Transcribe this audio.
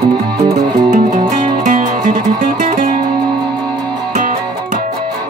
(no speech)